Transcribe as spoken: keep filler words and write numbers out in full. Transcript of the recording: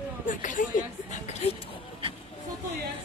Nagraj, nagraj to. Co to jest?